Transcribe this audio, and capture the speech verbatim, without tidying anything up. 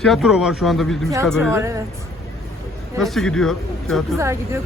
Tiyatro var şu anda bildiğimiz kadarıyla. Tiyatro var, evet. Nasıl gidiyor tiyatro? Çok güzel gidiyor.